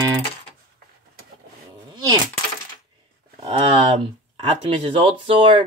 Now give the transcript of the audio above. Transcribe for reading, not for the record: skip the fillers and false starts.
Optimus's old sword.